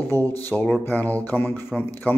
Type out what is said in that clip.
Volt solar panel coming